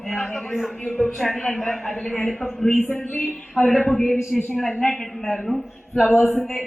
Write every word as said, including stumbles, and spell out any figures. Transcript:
ഒരു യൂട്യൂബ് ചാനലുണ്ട്. അതിൽ ഞാനിപ്പോ റീസെന്റ് അവരുടെ പുതിയ വിശേഷങ്ങളെല്ലാം ഇട്ടിട്ടുണ്ടായിരുന്നു, ഫ്ലവേഴ്സിന്റെ.